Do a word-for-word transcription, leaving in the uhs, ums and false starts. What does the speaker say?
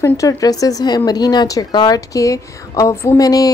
Winter dresses हैं Marina jacquard के, और वो मैंने।